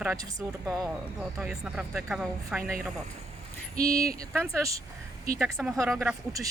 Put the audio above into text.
Brać wzór, bo to jest naprawdę kawał fajnej roboty. I tancerz i tak samo choreograf uczy